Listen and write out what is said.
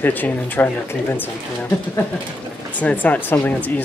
Pitching and trying to convince them, you know. It's not something that's easy.